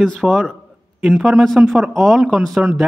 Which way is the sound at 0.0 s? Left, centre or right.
Centre.